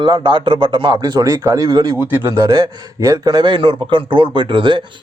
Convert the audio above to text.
Doctor பட்டமா அப்படின்னு சொல்லி கழுவி கழுவி ஊற்றிட்டு இருந்தார். ஏற்கனவே இன்னொரு பக்கம் ட்ரோல் போயிட்டு இருந்தது.